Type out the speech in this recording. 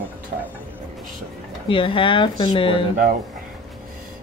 Top. Let me show you. Yeah, half and then spread it out.